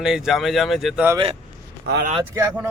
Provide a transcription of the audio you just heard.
এই জামে জামে যেতে হবে। আর আজকে এখনো।